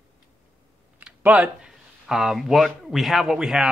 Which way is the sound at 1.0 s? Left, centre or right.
Centre.